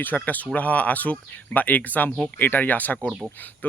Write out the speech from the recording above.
কিছু একটা সুরাহা আসুক বা এক্সাম হোক, এটাই আশা করব। তো।